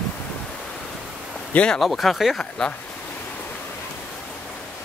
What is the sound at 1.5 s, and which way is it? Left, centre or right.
Speech, centre.